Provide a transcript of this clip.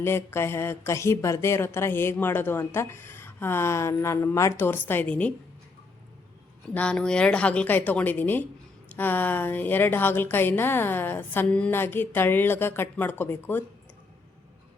ಕಹಿ ಬರದೇ ಇರೋ ಥರ ಹೇಗೆ ಮಾಡೋದು ಅಂತ ನಾನು ಮಾಡಿ ತೋರಿಸ್ತಾ ಇದ್ದೀನಿ. ನಾನು 2 ಹಾಗಲಕಾಯಿ ತೊಗೊಂಡಿದ್ದೀನಿ. 2 ಹಾಗಲಕಾಯಿನ ಸಣ್ಣಾಗಿ ತೆಳ್ಳಗೆ ಕಟ್ ಮಾಡ್ಕೋಬೇಕು.